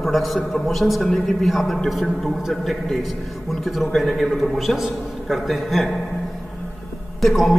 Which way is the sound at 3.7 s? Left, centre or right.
Centre.